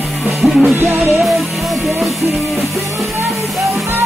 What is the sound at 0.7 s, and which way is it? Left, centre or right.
Music, right.